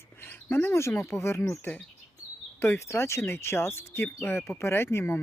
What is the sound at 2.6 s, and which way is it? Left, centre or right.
Speech, left.